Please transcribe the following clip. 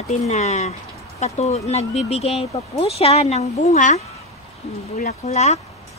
Natin na nagbibigay pa po siya ng bunga, ng bulaklak.